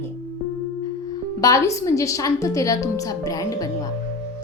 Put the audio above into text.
22 म्हणजे शांततेला तुमचा ब्रँड बनवा.